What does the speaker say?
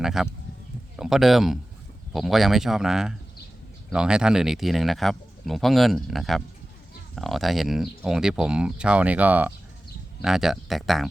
นะครับ หลวงพ่อเดิม ผมก็ยังไม่ชอบนะ ลองให้ท่านอื่นอีกทีหนึ่งนะครับ หลวงพ่อเงินนะครับ อ๋อถ้าเห็นองค์ที่ผมเช่านี่ก็ น่าจะแตกต่าง